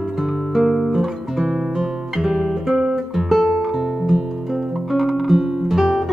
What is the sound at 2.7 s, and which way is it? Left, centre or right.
Guitar, centre.